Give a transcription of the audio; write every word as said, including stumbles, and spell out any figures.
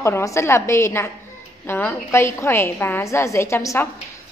Của nó rất là bền ạ. Đó, cây khỏe và rất là dễ chăm sóc.